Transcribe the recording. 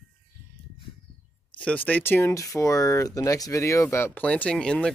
So stay tuned for the next video about planting in the